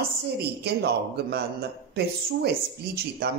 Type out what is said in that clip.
Asserì che Longman, per sua esplicita.